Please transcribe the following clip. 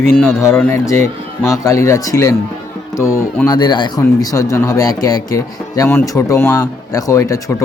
বিভিন্ন ধরনের যে মা কালীরা ছিলেন, তো ওনাদের এখন বিসর্জন হবে একে একে। যেমন ছোটো মা, দেখো এটা ছোটো।